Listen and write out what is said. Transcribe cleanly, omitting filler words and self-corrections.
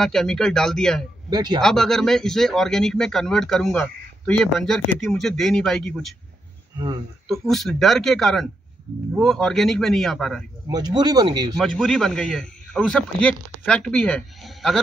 Chemical डाल दिया है, बैठिए। अब अगर मैं इसे ऑर्गेनिक में कन्वर्ट करूंगा तो ये बंजर खेती मुझे दे नहीं पाएगी कुछ। तो उस डर के कारण वो ऑर्गेनिक में नहीं आ पा रहा है, मजबूरी बन गई, मजबूरी बन गई है। और उसे ये फैक्ट भी है, अगर।